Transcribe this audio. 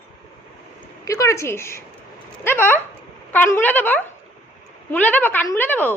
কি করেছিস? দেবো কান মুলে দেবো, মুলে দেবো, কান মুলে দেবো।